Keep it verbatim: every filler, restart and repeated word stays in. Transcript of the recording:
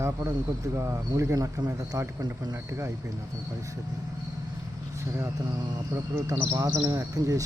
వ్యాపారం ఇంకొద్దిగా మూలిగే నక్క మీద తాటిపండు పడినట్టుగా అయిపోయింది అతని పరిస్థితి. సరే, అతను అప్పుడప్పుడు తన బాధను వ్యక్తం చేసి.